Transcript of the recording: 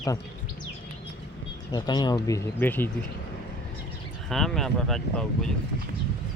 એક અહીંયા ઊભી છે, બેઠી હતી. હા, મેં આપણો રાજભા ઊભો છે.